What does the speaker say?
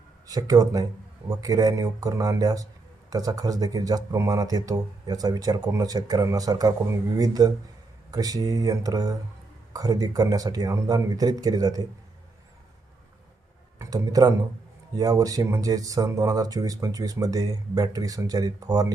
शक्य होत नाही व किरायाने उपकरणं आणल्यास त्याचा खर्च देखील जास्त प्रमाणात येतो. याचा विचार करूनच शेतकऱ्यांना सरकारकडून विविध कृषी यंत्र खरेदी करण्यासाठी अनुदान वितरित केले जाते. तर मित्रांनो, यावर्षी म्हणजेच सन 2024-25मध्ये बॅटरी संचालित फवारणी.